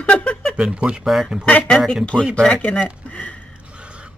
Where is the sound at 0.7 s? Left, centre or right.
Right.